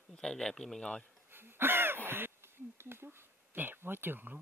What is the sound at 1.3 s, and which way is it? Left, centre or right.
Speech, right.